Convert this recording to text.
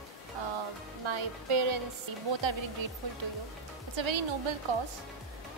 My parents, both are very grateful to you. It's a very noble cause.